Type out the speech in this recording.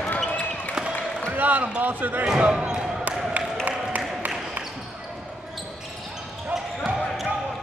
Put it on him, Balser. There you go.